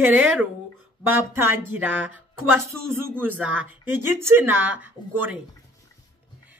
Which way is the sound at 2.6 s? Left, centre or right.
Right.